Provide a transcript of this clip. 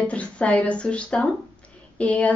A terceira sugestão é a